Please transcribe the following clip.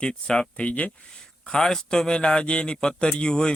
જ સાફ થઈ જાય. ખાસ તો મેં આજે એની પતરિયું હોય.